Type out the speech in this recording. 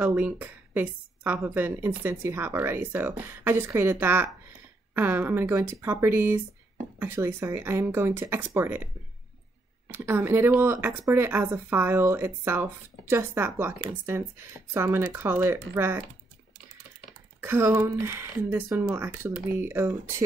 link based off of an instance you have already. So I just created that. I'm going to go into properties. Actually, sorry, I'm going to export it. And it will export it as a file itself, just that block instance. So I'm going to call it rec cone, and this one will actually be 02.